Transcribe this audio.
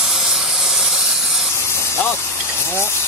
Ja.